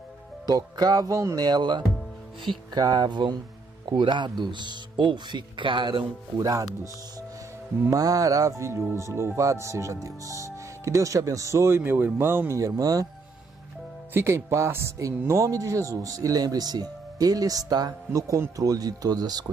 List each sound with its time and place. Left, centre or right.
0.5 s speech: right
1.4 s speech: right
7.9 s speech: right
12.5 s speech: right
14.1 s speech: right
18.1 s speech: right